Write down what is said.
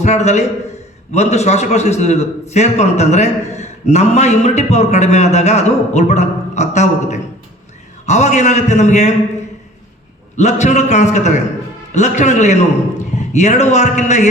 ಉಸಿರಾಟದಲ್ಲಿ ಒಂದು ಶ್ವಾಸಕೋಶ ಸೇರ್ತು ಅಂತಂದರೆ ನಮ್ಮ ಇಮ್ಯುನಿಟಿ ಪವರ್ ಕಡಿಮೆ ಆದಾಗ ಅದು ಉಲ್ಬಣ ಆಗ್ತಾ ಹೋಗುತ್ತೆ. ಆವಾಗ ಏನಾಗುತ್ತೆ, ನಮಗೆ ಲಕ್ಷಣಗಳು ಕಾಣಿಸ್ಕೊತವೆ. ಲಕ್ಷಣಗಳೇನು? 2 ವಾರಕ್ಕಿಂತ.